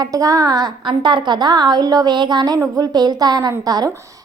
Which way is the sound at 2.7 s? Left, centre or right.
Right.